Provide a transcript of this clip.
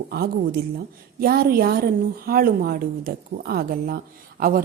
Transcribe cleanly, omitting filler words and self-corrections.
ಆಗುವುದಿಲ್ಲ, ಯಾರು ಯಾರನ್ನು ಹಾಳು ಮಾಡುವುದಕ್ಕೂ ಆಗಲ್ಲ. ಅವರ.